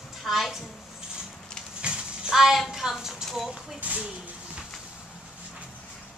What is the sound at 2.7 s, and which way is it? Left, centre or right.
A woman's voice, centre.